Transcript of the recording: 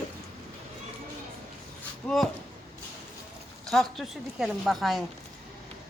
Bu kaktüsü dikelim bakayım.